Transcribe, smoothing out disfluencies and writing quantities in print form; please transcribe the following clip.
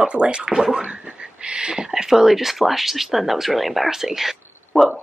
Of the lace. Whoa. I fully just flashed then. That was really embarrassing. Whoa.